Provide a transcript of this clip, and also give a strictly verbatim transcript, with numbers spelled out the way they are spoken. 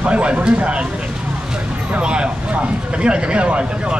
快来，不你来，我来哦，啊，入来，入来，入来。